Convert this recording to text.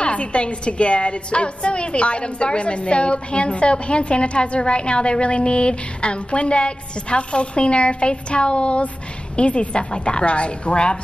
Easy things to get. It's so easy. Items that women need. Soap, hand soap, hand sanitizer right now they really need. Windex, just household cleaner, face towels, easy stuff like that. Right. Grab